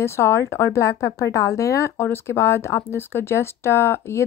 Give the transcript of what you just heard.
Salt और black pepper डाल देना और उसके बाद आपने इसको जस्ट ये।